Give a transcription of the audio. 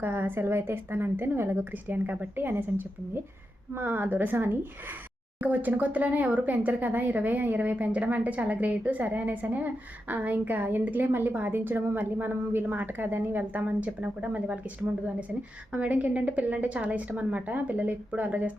సెలవు అయితే ఇస్తాను అంతే, నువ్వు ఎలాగో క్రిస్టియన్ కాబట్టి అనేసి అని చెప్పింది మా దొరసాని. ఇంకా వచ్చిన కొత్తలోనే ఎవరు పెంచరు కదా, 20 పెంచడం అంటే చాలా గ్రేట్. సరే అనేసి ఇంకా ఎందుకులే మళ్ళీ బాధించడము, మళ్ళీ మనం వీళ్ళ మాట కాదని వెళ్తామని చెప్పినా కూడా మళ్ళీ వాళ్ళకి ఇష్టం ఉండదు అనేసి. మా మేడంకి ఏంటంటే పిల్లలంటే చాలా ఇష్టం అనమాట. పిల్లలు ఎప్పుడు అల్లరి చేస్తారు.